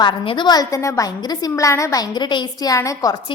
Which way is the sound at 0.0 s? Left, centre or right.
Left.